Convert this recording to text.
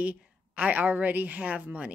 I already have money.